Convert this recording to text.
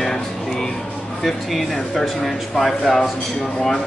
And the 15 and 13 inch 5000 2-in-1.